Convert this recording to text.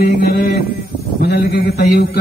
Ngele, manyal leka ge tayu.